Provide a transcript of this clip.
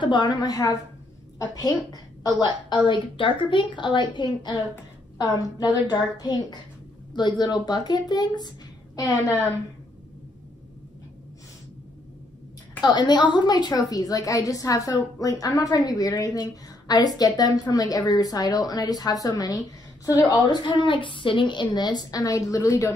At the bottom I have a pink, a like darker pink, a light pink, and another dark pink, like little bucket things. And oh, and they all hold my trophies. Like I just have so, like, I'm not trying to be weird or anything. I just get them from like every recital, and I just have so many. So they're all just kind of like sitting in this, and I literally don't